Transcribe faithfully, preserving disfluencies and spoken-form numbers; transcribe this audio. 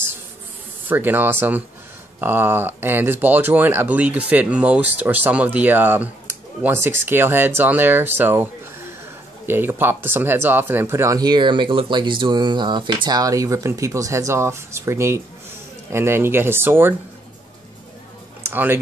Freaking awesome. Uh, and this ball joint, I believe you could fit most or some of the um, one six scale heads on there. So yeah, you can pop the, some heads off and then put it on here and make it look like he's doing uh, fatality, ripping people's heads off. It's pretty neat. And then you get his sword. I don't know if